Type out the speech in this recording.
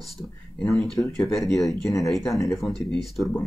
E non introduce perdita di generalità nelle fonti di disturbo.